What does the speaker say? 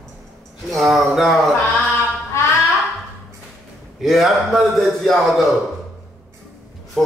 No. Yeah, happy Mother's Day to y'all though.